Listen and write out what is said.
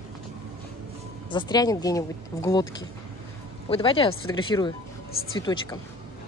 Застрянет где-нибудь в глотке. Ой, давайте я сфотографирую с цветочком.